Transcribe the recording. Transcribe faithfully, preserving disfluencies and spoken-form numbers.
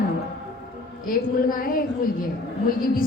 एक मुलगा आहे, एक मुलगी आहे. मुलगी बी.